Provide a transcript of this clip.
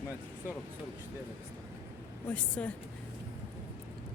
Метрів 40-44 десь так. Ось це.